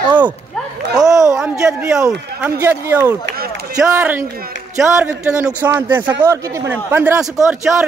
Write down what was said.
ओ ओ अमजद भी आउट, अमजद भी आउट। चार विकेट के नुकसान ते स्कोर कितने बने? 15 स्कोर, 4।